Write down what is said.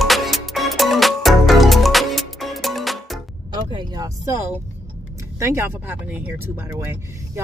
Okay, y'all, so thank y'all for popping in here too, by the way.